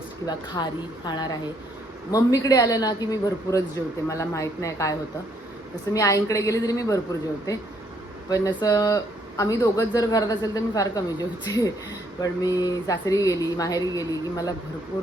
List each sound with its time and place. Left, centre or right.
0.3 s speech: centre
8.3 s speech: centre